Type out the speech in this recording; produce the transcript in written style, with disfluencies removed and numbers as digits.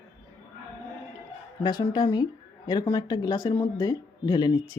বেসনটা আমি এরকম একটা গ্লাসের মধ্যে ঢেলে নিচ্ছি।